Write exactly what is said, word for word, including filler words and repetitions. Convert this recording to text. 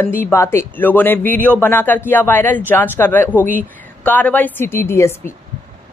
गंदी बातें, लोगों ने वीडियो बनाकर किया वायरल, जांच कर होगी कार्रवाई city D S P.